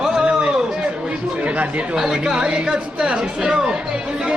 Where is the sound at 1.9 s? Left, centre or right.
Centre.